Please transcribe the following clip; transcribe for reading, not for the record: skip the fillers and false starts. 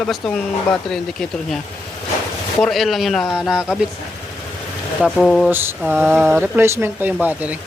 Labas tong battery indicator niya. 4L lang yung nakakabit. Tapos replacement pa yung battery.